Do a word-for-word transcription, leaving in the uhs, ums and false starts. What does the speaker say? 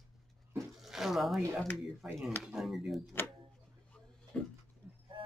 I don't know how you ever get your fighting energies on your dudes.